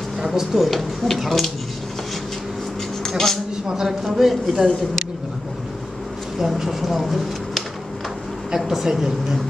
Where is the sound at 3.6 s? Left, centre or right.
Centre.